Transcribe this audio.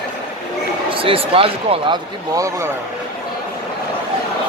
Vocês quase colados, que bola, galera.